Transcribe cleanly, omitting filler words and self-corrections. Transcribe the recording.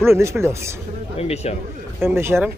Bular nechi pul deyapsiz? 15,5. 15,5.